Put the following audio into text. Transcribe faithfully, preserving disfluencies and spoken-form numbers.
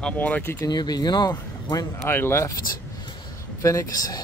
I'm Geek and Newbie. You know, when I left Phoenix,